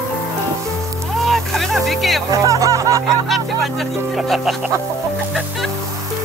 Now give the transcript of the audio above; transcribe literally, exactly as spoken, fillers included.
아, 카메라 몇 개예요? 배우 같아 완전히.